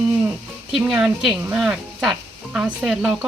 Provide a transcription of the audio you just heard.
ทีมงานเก่งมากจัด art set แล้วก็